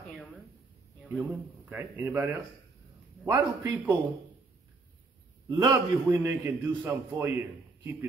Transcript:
Human. Human. Okay. Anybody else? Why do people love you when they can do something for you and keep you